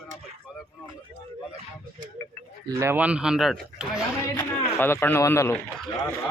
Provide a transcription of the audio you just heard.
1100, 1100.